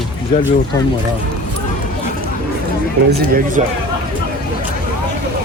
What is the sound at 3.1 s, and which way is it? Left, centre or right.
Speech, right.